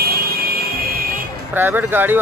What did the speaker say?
Private गाड़ी।